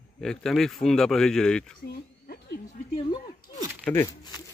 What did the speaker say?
É que tá meio fundo, dá pra ver direito. Sim. Aqui, uns bitelão aqui. Cadê?